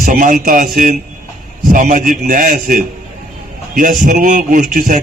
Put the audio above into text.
समानता असेल, सामाजिक न्याय असेल, या सर्व गोष्टीसाठी.